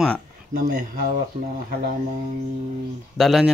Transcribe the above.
Nga. Na may hawak na halamang Dala niya.